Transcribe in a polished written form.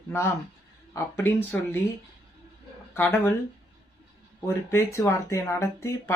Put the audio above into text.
நாம் அப்படின்னு சொல்லி கடவுள் ஒரு பேச்சுவார்த்தையை நடத்தி.